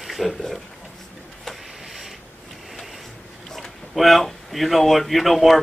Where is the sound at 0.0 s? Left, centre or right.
Centre.